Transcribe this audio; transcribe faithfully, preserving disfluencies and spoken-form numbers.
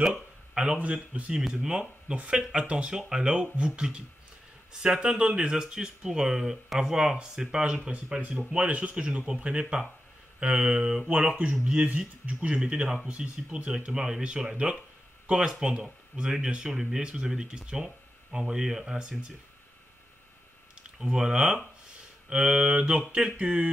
Doc, alors vous êtes aussi immédiatement. Donc faites attention à là où vous cliquez. Certains donnent des astuces pour euh, avoir ces pages principales ici. Donc moi, les choses que je ne comprenais pas, euh, ou alors que j'oubliais vite, du coup, je mettais des raccourcis ici pour directement arriver sur la doc correspondante. Vous avez bien sûr le mail, si vous avez des questions, envoyez à la S N C F. Voilà. Euh, donc, quelques